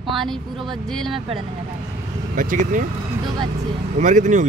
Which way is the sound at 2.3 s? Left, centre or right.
Right.